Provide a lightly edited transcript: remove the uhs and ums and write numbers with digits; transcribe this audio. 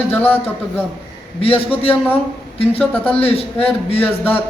জেলা চট্টগ্রাম। বিএস খতিয়ান নং 343 এর বিএস দাগ।